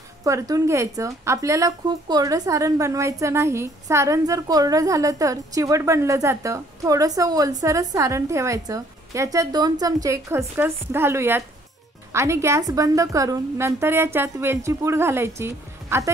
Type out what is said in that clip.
परतून घ्यायचं. आपल्याला खूप कोरडं सारण बनवायचं नाही. सारण जर कोरडं झालं तर चिवट बनलं जातं. थोडंसं ओलसरच सारण ठेवायचं. याच्यात 2 चमचे खसखस घालूयात आणि गॅस बंद करून नंतर याच्यात वेलची पूड घालायची. आता.